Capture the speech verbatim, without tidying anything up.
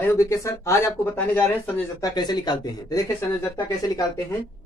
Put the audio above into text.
मैं हूं BK sir, आज आपको बताने जा रहे हैं संयोजकता कैसे निकालते हैं। तो देखिए संयोजकता कैसे निकालते हैं।